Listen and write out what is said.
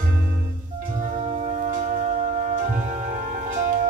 (no speech)